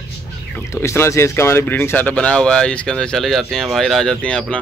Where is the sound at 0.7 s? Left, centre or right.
Left.